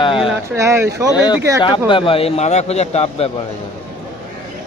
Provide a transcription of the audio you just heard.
Mail 800, হ্যাঁ সব এইদিকে একটা টাফ ব্যাপার, এই মাদা খোঁজা টাফ ব্যাপার হয়ে যাবে।